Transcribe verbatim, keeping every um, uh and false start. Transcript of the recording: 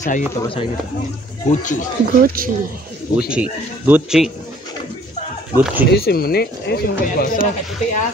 Basahin ito, basahin ito. Gucci. Gucci. Gucci. Gucci. Gucci. Ayusin mo ni. Ayusin mo pagbasa.